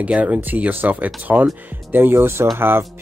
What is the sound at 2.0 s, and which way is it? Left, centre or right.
Speech, right.